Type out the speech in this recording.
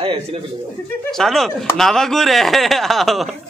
సాను నవ్వకూరే.